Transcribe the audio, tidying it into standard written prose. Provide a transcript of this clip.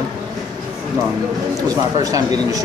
It was my first time getting to shoot.